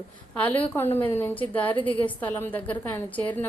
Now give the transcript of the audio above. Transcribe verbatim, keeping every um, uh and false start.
Olive కొండ మీద నుంచి దారి దిగే స్థలం దగ్గరకు ఆయన చేరిన.